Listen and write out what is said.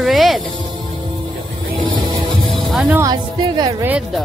Red. I know, I still got red though.